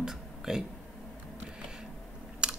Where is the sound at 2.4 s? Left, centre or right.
Centre.